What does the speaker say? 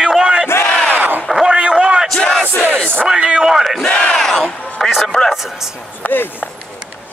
You want it? Now! What do you want? Justice! When do you want it? Now! Peace and blessings.